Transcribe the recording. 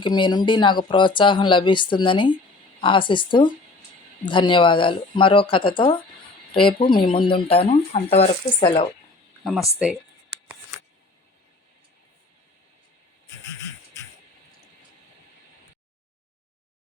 మీ నుండి నాకు ప్రోత్సాహం లభిస్తుందని ఆశిస్తూ ధన్యవాదాలు. మరో కథతో రేపు మీ ముందుంటాను. అంతవరకు సెలవు. నమస్తే.